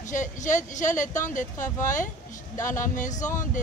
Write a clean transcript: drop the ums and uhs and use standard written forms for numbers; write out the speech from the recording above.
J'ai le temps de travailler dans la maison.